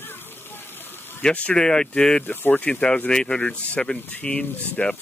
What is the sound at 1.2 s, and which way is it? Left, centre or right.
Speech, centre.